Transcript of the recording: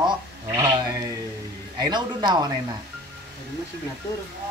Oi. Ayeuna udud naon ayeuna? Ini mah signatur.